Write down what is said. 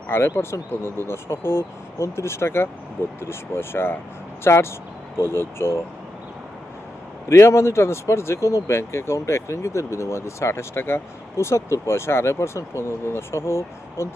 2.5% প্রণোদনা সহ 29 টাকা 32 পয়সা। চার্জ প্রযোজ্য। রিয়া মানি ট্রান্সফার যে কোনো ব্যাংক অ্যাকাউন্টে 1 রিঙ্গিতের বিনিময়ে দিচ্ছে 28 টাকা 75 পয়সা, 2.5% প্রণোদনা সহ।